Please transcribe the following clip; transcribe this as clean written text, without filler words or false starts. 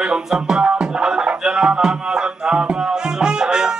सम्राजनानामासन्नापात्रं.